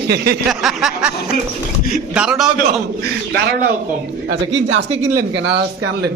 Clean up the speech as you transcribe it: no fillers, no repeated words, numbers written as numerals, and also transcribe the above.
ধারণাও কম। ধারণাও কম। আচ্ছা, আজকে কিনলেন কেন আর আজকে আনলেন?